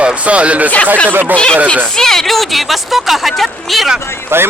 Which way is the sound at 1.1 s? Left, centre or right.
Right.